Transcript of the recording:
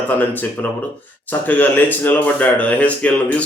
పెడతానని చెప్పినప్పుడు చక్కగా లేచి నిలబడ్డాడు. యెహెజ్కేలును.